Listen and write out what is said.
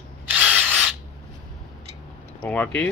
Pongo aquí.